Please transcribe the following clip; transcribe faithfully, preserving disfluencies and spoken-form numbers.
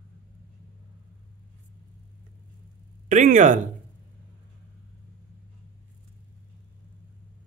Triangle.